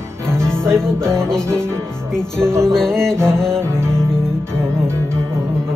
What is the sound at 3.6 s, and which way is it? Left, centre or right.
Music, right.